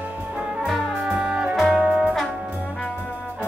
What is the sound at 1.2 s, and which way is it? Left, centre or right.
Music, centre.